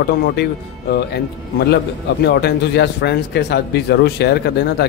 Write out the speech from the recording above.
Automotive मतलब अपने auto enthusiast friends के साथ भी ज़रूर शेयर कर देना।